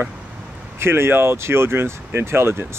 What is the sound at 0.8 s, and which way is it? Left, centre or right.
Speech, right.